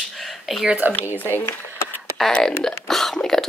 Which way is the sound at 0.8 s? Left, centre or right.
Right.